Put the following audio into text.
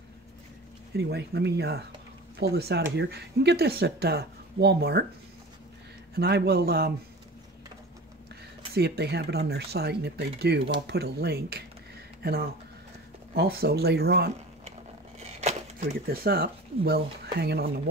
Anyway, let me pull this out of here. You can get this at Walmart, and I will see if they have it on their site, and if they do, I'll put a link. And I'll also later on, if we get this up, we'll hang it on the wall.